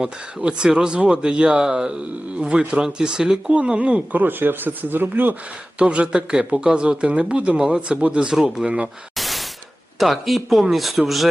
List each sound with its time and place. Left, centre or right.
0.0 s speech: centre
3.5 s speech: right
5.8 s speech: right
9.1 s a sound: centre
10.0 s speech: centre